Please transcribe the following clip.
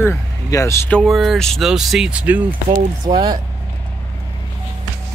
You got storage. Those seats do fold flat.